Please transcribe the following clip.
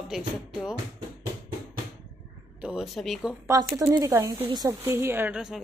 आप देख सकते हो। तो सभी को पास से तो नहीं दिखाएंगे क्योंकि सबके ही एड्रेस।